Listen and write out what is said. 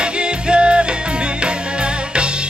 Keep hurting me.